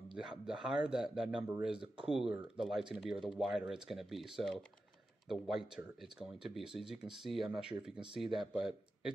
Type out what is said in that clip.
The higher that number is, the cooler the light's going to be, or the whiter it's going to be. So the whiter it's going to be. So as you can see, I'm not sure if you can see that, but